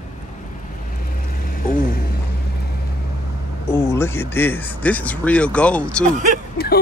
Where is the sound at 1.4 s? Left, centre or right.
Left.